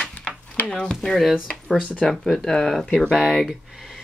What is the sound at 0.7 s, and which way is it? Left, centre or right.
Speech, centre.